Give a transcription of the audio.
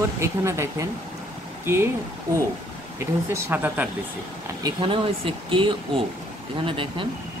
এখানে দেখেন কে ও, এটা হচ্ছে সাদা তার দিছে, আর এখানেও হয়েছে কে ও, এখানে দেখেন।